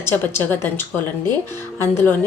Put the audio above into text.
పచ్చగా దంచుకోవాలండి. అందులోనే.